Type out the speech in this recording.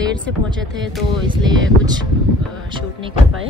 देर से पहुँचे थे तो इसलिए कुछ शूट नहीं कर पाए।